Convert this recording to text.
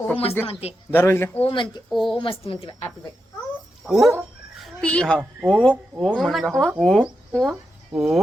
ओ मस्त म्हणते. दररोज. ओ म्हणते, ओ मस्त म्हणते आपली बाई. ओ. पी. हा, ओ ओ. म्हण. ओ म्हण, ओ. ओ. ओ. ओ.